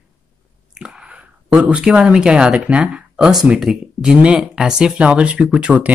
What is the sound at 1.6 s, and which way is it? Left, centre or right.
Speech, centre.